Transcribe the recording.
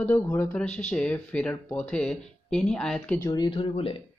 দাওয়া ঘোরাফেরা শেষে ফেরার পথে এনি আয়াতকে জড়িয়ে ধরে বলে,